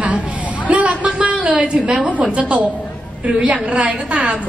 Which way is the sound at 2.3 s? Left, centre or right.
Right.